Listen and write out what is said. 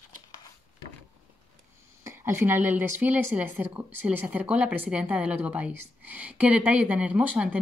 Al final del desfile se les acercó la presidenta del otro país. ¡Qué detalle tan hermoso han tenido!